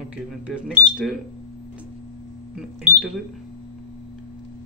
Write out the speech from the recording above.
Okay, then press next, enter.